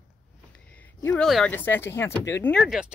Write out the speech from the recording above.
You really are just such a handsome dude, and you're just